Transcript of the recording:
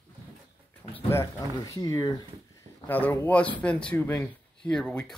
Comes back under here. Now there was fin tubing here, but we